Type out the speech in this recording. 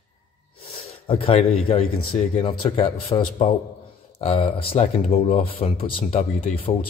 Okay, there you go. You can see again, I've took out the first bolt, I slackened them all off and put some WD-40